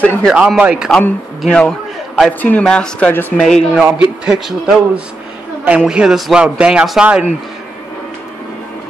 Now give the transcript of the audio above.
Sitting here, I'm like, you know, I have two new masks I just made, you know, I'm getting pictures with those, and we hear this loud bang outside, and